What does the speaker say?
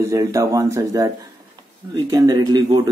Delta 1 such that we can directly go to